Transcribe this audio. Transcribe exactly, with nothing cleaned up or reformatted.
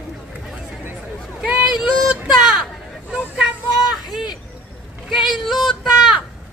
Quem luta nunca morre! Quem luta